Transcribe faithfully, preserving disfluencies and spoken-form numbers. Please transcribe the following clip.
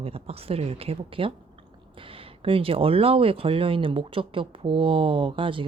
여기다 박스를 이렇게 해볼게요. 그리고 이제 allow에 걸려있는 목적격 보어가 지금.